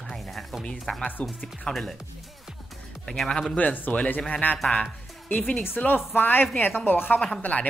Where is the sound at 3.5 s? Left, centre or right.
Left.